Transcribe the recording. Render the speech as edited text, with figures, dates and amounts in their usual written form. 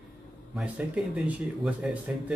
My second internship was at Center